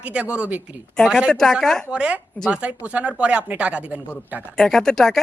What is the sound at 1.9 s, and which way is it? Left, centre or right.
A man's voice, right.